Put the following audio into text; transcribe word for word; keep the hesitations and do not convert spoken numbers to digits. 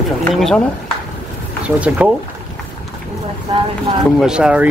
Different things on it. So what's it called? Kumbasari.